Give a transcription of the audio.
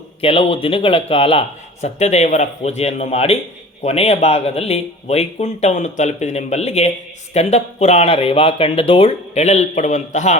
ಕೆಲವು ದಿನಗಳ ಕಾಲ ಸತ್ಯದೇವರ ಪೂಜೆಯನ್ನು ಮಾಡಿ ಕೊನೆಯ ಭಾಗದಲ್ಲಿ ವೈಕುಂಠವನ್ನು ತಲುಪಿದನೆಂಬಲ್ಲಿಗೆ ಸ್ಕಂದಪುರಾಣ ರೇವಾಖಂಡದೋಳ್ ಹೇಳಲ್ಪಡುವಂತಹ.